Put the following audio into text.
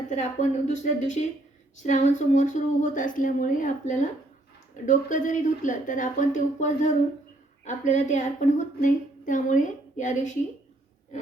तर आपण दुसऱ्या दिवशी श्रावण सोमवार सुरू होत असल्यामुळे आपल्याला डोकं जरी धुतलं तर आपण ते उपवास धरून आपल्याला ते अर्पण होत नाही. त्यामुळे या दिवशी.